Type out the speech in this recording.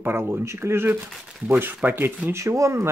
Поролончик лежит. Больше в пакете ничего.